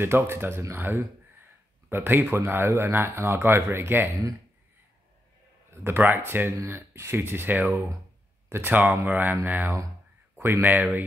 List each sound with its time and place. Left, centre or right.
0.0 s speech: right
5.7 s speech: right